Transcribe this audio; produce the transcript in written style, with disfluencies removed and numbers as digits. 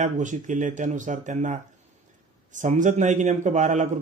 घोषित केले, त्यानुसार त्यांना समजत नाही की नेमकं 12 लाख रुपये.